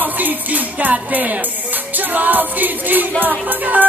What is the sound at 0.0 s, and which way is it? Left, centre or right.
Music, right.